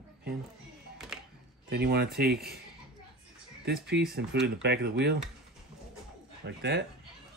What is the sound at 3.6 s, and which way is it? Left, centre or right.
Speech, right.